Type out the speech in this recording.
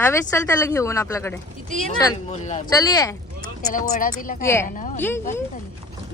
हवेच चल त्याला घेऊन आपल्याकडे. चल चल ये. त्याला वडा दिला. ये ये ये.